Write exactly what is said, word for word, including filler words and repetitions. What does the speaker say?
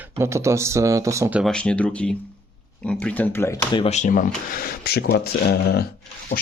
No to, to, to są te właśnie druki print and play. Tutaj właśnie mam przykład.